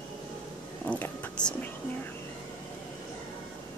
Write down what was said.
I'm gonna put some here.